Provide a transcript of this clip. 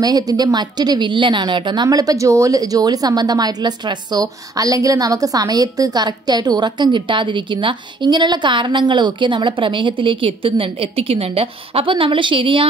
പ്രമേഹത്തിന്റെ മറ്റൊരു വില്ലനാണ് കേട്ടോ. നമ്മളിപ്പോൾ ജോലി സംബന്ധമായിട്ടുള്ള സ്ട്രെസ്സോ അല്ലെങ്കിൽ നമുക്ക് സമയത്ത് കറക്റ്റായിട്ട് ഉറക്കം കിട്ടാതിരിക്കുന്ന ഇങ്ങനെയുള്ള കാരണങ്ങളൊക്കെ നമ്മളെ പ്രമേഹത്തിലേക്ക് എത്തിക്കുന്നുണ്ട്. അപ്പോൾ നമ്മൾ ശരിയായ